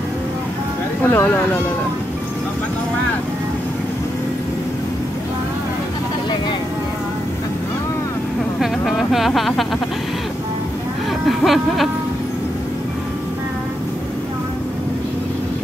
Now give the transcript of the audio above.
Ulo, ulo, ulo, ulo. Lompat-lompat.